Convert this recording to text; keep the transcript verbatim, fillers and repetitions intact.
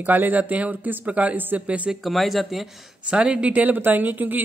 निकाले जाते हैं और किस प्रकार इससे पैसे कमाए जाते हैं, सारी डिटेल बताएंगे। क्योंकि।